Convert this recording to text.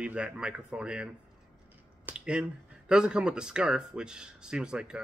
Leave that microphone in. Doesn't come with the scarf, which seems like